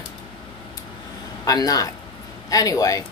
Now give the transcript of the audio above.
I'm not. Anyway.